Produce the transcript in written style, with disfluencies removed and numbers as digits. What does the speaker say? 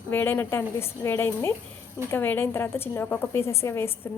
వేడైనట్టే అనిపిస్తుంది, వేడైంది. ఇంకా వేడైన తర్వాత చిన్న ఒక్కొక్క పీసెస్గా వేస్తున్నా.